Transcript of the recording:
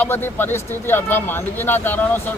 બધી પરિસ્થિતિ અથવા માંદગીના કારણોસર.